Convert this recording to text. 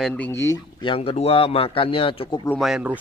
Tinggi. Yang kedua, makannya cukup lumayan rusak.